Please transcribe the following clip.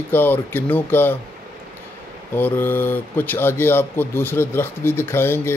का और किन्नू का, और कुछ आगे आपको दूसरे दरख्त भी दिखाएंगे।